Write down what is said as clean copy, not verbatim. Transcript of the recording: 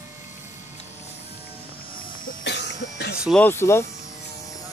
Slow slow.